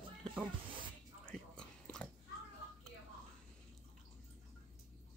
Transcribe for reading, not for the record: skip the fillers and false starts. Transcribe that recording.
Oh.